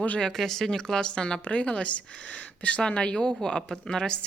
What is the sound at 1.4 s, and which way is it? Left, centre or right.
Speech, left.